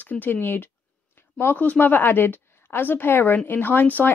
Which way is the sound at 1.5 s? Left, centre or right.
Left.